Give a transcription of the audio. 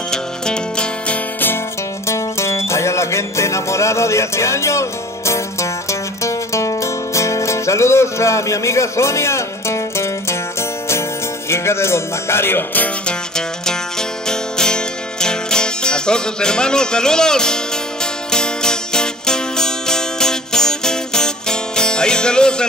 Allá la gente enamorada de hace años. Saludos a mi amiga Sonia, hija de don Macario. A todos sus hermanos, saludos. Ahí saludos a